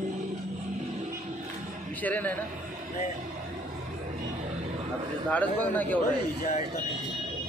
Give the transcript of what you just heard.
विषारी नाही ना? नाही. आता ते झाडच बघ ना केवढं आहे.